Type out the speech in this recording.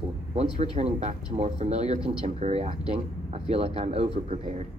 Once returning back to more familiar contemporary acting, I feel like I'm overprepared.